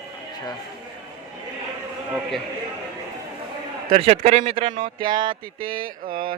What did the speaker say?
अच्छा, ओके. तर शेतकरी मित्रांनो, त्या तिथे.